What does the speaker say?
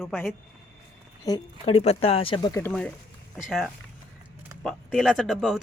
रोप आहेत. हे कढीपत्ता अशा बकेटमध्ये, अशा तेलाचा डब्बा होता.